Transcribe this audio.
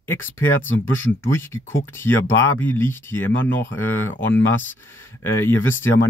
Expert so ein bisschen durchgeguckt. Hier Barbie liegt hier immer noch en masse. Ihr wisst ja, mein